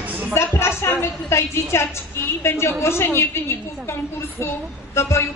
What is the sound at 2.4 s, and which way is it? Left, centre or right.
Speech, left.